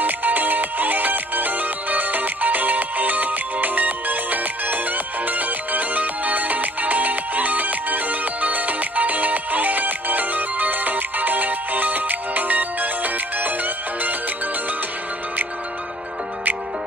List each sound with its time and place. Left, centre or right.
0.0 s music: right